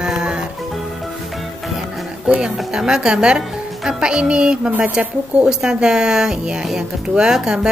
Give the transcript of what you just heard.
Ya, anak-anakku, yang pertama gambar apa ini? Membaca buku, Ustazah. Ya, yang kedua gambar.